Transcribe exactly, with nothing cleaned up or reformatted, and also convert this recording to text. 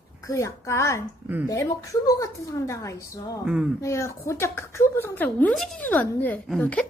그 약간 음. 네모 큐브 같은 상자가 있어. 음. 근데 얘가 고작 그 큐브 상자가 움직이지도 않는데 음. 이렇게.